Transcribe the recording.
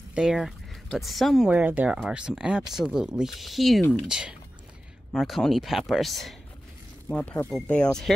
There, but somewhere there are some absolutely huge Marconi peppers. More purple bells.